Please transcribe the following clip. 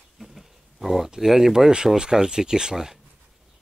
Вот. Я не боюсь, что вы скажете кислое.